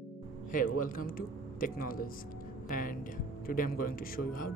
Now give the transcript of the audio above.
Hey, welcome to Techknowledge, and today I'm going to show you how